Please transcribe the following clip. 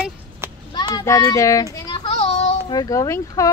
Is Daddy there? We're going home.